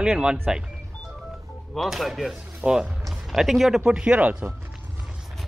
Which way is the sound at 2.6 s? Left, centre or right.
Centre.